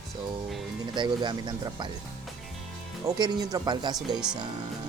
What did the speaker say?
So hindi na tayo gagamit ng trapal. Okay rin yung trapal, kaso guys,